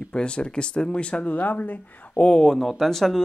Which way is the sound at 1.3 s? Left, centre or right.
Left.